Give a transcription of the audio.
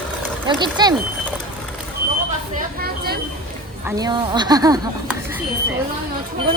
여기 잼. 먹어봤어요? 하얀 잼? 아니요.